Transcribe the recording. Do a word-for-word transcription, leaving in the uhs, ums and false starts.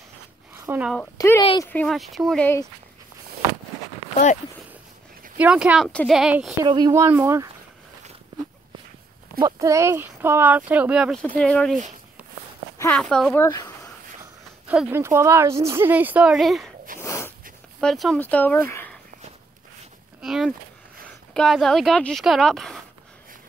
Oh no, two days pretty much, two more days. But if you don't count today, it'll be one more. But today, twelve hours, today will be over, so today's already half over. It's been twelve hours since today started. But it's almost over. And guys, I like I just got up.